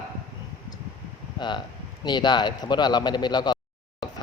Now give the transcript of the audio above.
นี่ได้ สมมติว่าเราไม่ได้มิดแล้วก็